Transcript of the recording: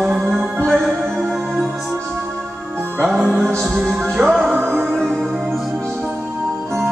Place, guide us with your grace.